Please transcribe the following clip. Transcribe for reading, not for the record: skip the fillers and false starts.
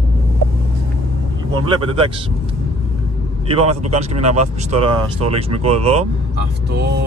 Λοιπόν, βλέπετε, εντάξει. Είπαμε θα του κάνεις και μια αναβάθμιση τώρα στο λογισμικό εδώ. Αυτό.